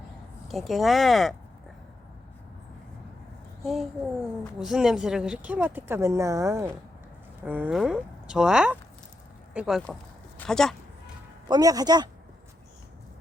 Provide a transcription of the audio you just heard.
깽깽아. 에이구, 무슨 냄새를 그렇게 맡을까 맨날. 응? 좋아? 아이고 아이고, 가자. 뽀미야 가자.